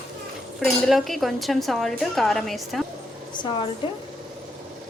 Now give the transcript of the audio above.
ఇప్పుడు ఇందులోకి కొంచెం సాల్ట్, కారం వేస్తాం. సాల్ట్.